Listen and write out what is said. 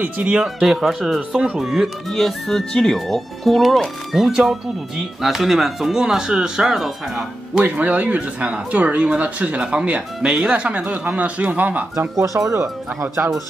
鸡丁，这一盒是松鼠鱼、椰丝鸡柳、咕噜肉、胡椒猪肚鸡。那兄弟们，总共呢是12道菜啊。为什么叫预制菜呢？就是因为它吃起来方便，每一袋上面都有他们的食用方法。将锅烧热，然后加入。